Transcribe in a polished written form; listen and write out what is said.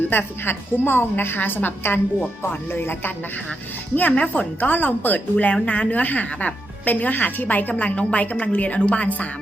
แบบฝึกหัดคุมองนะคะสำหรับการบวกก่อนเลยละกันนะคะ เนี่ยแม่ฝนก็ลองเปิดดูแล้วนะเนื้อหาแบบเป็นเนื้อหาที่ไบร์ทกำลังน้องไบร์ทกำลังเรียนอนุบาล3